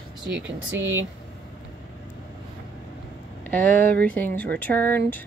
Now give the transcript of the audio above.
So you can see everything's returned.